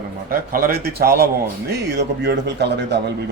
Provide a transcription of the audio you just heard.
అనమాట. కలర్ అయితే చాలా బాగుంది. ఇది ఒక బ్యూటిఫుల్ కలర్ అయితే అవైలబుల్.